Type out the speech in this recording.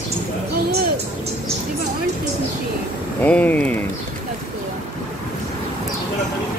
Oh look, they have an orange juice machine. That's cool.